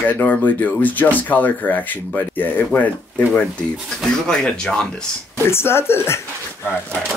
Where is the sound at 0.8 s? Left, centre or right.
Left.